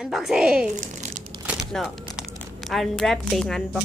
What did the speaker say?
Unboxing! No. Unwrapping, unboxing.